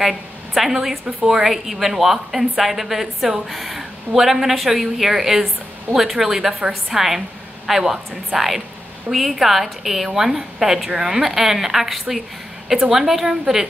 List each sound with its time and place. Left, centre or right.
0.0 s a woman's voice: centre
1.0 s a woman's voice: centre
1.4 s a woman's voice: centre